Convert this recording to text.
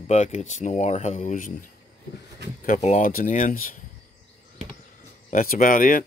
Buckets and the water hose and a couple odds and ends. That's about it.